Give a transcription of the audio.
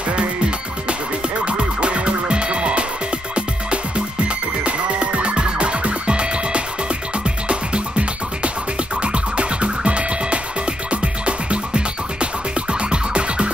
Day into the everywhere of tomorrow. It is now tomorrow.